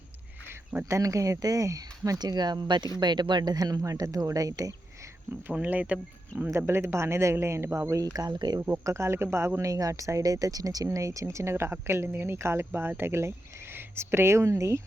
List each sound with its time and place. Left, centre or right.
0.9 s speech: right
5.3 s speech: right
6.4 s speech: right
8.1 s speech: right
8.8 s speech: right